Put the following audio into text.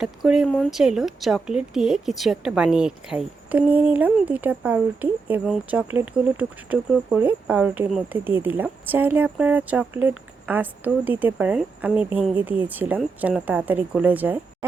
হঠাৎ করে মন চাইলো চকলেট দিয়ে কিছু একটা বানিয়ে খাই। তো নিয়ে নিলাম দুইটা পাউরুটি এবং চকলেটগুলো টুকরো টুকরো করে পাউরুটির মধ্যে দিয়ে দিলাম। চাইলে আপনারা চকলেট আস্তও দিতে পারেন, আমি ভেঙে দিয়েছিলাম যেন তাড়াতাড়ি গলে যায়।